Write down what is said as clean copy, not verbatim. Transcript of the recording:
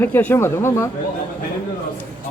Pek yaşamadım ama.